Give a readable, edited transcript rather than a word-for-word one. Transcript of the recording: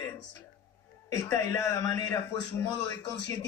Esta helada manera fue su modo de concientizar.